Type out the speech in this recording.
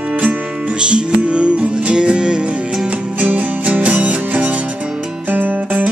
Wish you were here.